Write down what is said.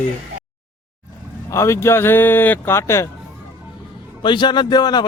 આવી ગયા છે કાંટે. પૈસા નથી દેવાના.